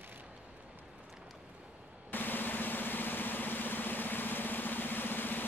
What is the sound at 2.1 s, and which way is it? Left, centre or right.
Vehicle, left.